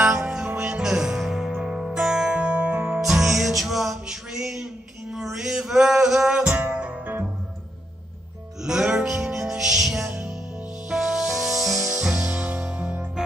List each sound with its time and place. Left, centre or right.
0.0 s music: centre
3.0 s music: centre
6.4 s music: right
8.6 s music: centre